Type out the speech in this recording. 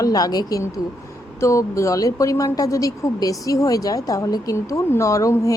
লাগে কিন্তু। তো জলের পরিমাণটা যদি খুব বেশি হয়ে যায় তাহলে কিন্তু নরম হয়ে